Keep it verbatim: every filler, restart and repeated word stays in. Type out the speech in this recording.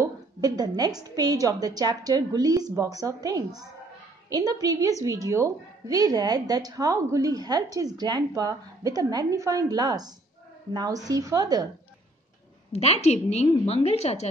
With the next page of the chapter Guli's Box of Things. In the previous video, we read that how Gully helped his grandpa with a magnifying glass. Now see further. That evening, Mangal Chacha